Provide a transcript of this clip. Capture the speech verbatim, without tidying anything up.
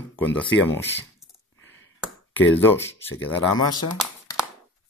Cuando hacíamos que el dos se quedara a masa,